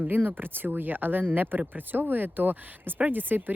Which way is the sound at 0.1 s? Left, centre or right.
Right.